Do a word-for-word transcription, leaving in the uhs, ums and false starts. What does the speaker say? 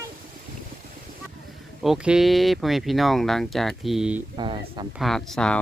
โอเคพ่อแม่พี่น้องหลังจากที่อ่าสัมภาษณ์สาว